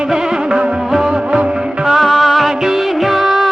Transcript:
நடனம் ஆடினார்.